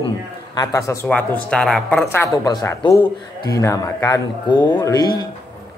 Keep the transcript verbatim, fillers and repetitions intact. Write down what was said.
Atas sesuatu secara per satu persatu dinamakan kuli.